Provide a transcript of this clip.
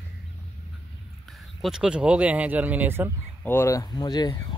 कुछ कुछ हो गए हैं जर्मिनेशन, और मुझे।